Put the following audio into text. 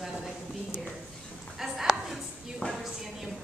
Glad that I could be here. As athletes, you understand the